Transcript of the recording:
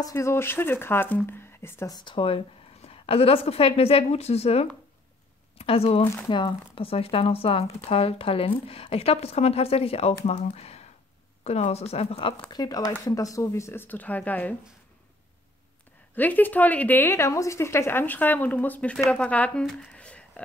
Wie so Schüttelkarten. Ist das toll. Also das gefällt mir sehr gut, Süße. Also, ja, was soll ich da noch sagen? Total Talent. Ich glaube, das kann man tatsächlich aufmachen. Genau, es ist einfach abgeklebt, aber ich finde das so, wie es ist, total geil. Richtig tolle Idee, da muss ich dich gleich anschreiben und du musst mir später verraten,